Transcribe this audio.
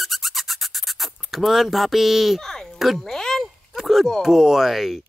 Come on, puppy. Come on, little man. Good boy.